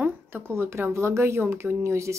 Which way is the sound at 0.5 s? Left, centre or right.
Right.